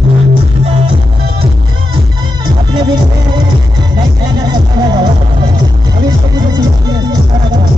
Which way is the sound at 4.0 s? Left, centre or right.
Centre.